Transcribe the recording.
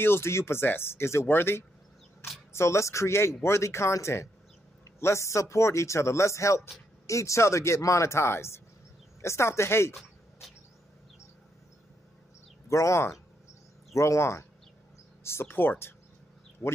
Do you possess? Is it worthy? So let's create worthy content. Let's support each other. Let's help each other get monetized. And stop the hate. Grow on. Grow on. Support. What